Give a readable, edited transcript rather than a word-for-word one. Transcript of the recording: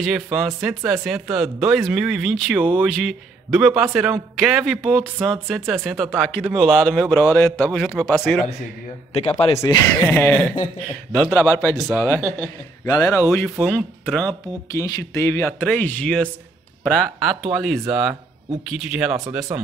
Fan 160 2020 hoje, do meu parceirão Kevin.Santos 160, tá aqui do meu lado, meu brother. Tamo junto, meu parceiro. Aparecer aqui, ó. Tem que aparecer. Dando trabalho pra edição, né? Galera, hoje foi um trampo que a gente teve há 3 dias pra atualizar o kit de relação dessa moto.